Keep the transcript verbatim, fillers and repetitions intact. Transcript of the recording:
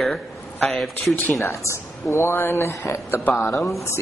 Here, I have two T-nuts. One at the bottom.